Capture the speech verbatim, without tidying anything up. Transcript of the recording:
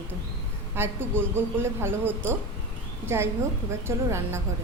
আর একটু গোল গোল করলে ভালো হতো। যাই হোক, এবার চলো রান্নাঘরে।